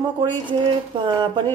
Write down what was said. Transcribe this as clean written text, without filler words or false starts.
করি যে পনির।